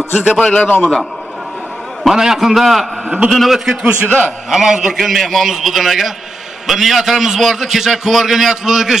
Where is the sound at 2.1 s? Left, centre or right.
Centre.